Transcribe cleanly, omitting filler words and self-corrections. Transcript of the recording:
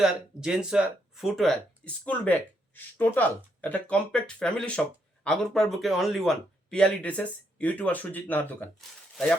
Gents wear, footwear, school bag, total একটা compact family shop আগরপাড়ার বুকে only one Piyali dresses, YouTuber Sujit Nahar দোকান। তাই।